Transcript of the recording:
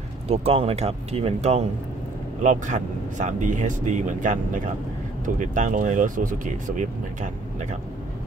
ตัวกล้องนะครับที่เป็นกล้อง รอบคัน 3D HD เหมือนกันนะครับ ถูกติดตั้งลงในรถ Suzuki Swift เหมือนกันนะครับ